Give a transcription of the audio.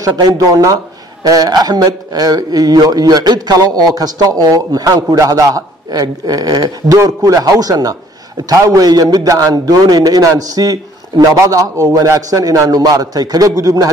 Shaqayn doonaa Axmed iyo cid kale oo kasta oo, maxaanku idhaahdaa, door ku leh hawshana. Taa weeye midda aan doonayna inaan si nabad ah oo wanaagsan inaanu maaragtay kaga gudubno.